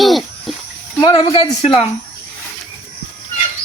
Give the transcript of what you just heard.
মনে হবে গাইতেছিলাম।